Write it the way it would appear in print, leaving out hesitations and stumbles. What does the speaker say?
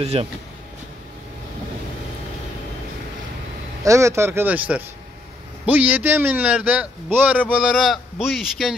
Evet arkadaşlar. Bu 7 eminlerde bu arabalara bu işkence.